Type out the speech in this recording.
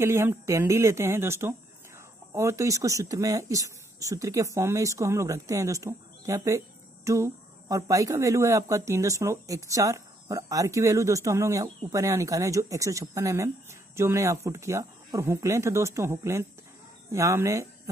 के लिए हम 10d लेते हैं दोस्तों, और तो इसको सूत्र में, इस सूत्र के फॉर्म में इसको हम लोग रखते हैं दोस्तों। तो यहाँ पे 2 और पाई का वैल्यू है आपका 3.14 और आर की वैल्यू दोस्तों हम लोग यहाँ ऊपर यहाँ निकाले हैं जो 156 mm जो हमने यहाँ पुट किया। और हुक लेंथ दोस्तों, हुक लेंथ यहाँ हमने